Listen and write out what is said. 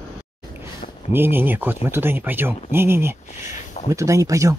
Не-не-не, кот, мы туда не пойдем. Не-не-не, мы туда не пойдем.